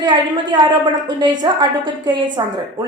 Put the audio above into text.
അഴിമതി ആരോപണം ഉന്നയിച്ച് advocate K A Chandran.